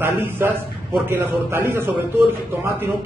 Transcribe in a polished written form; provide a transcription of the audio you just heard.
Hortalizas, porque las hortalizas, sobre todo el jitomate, no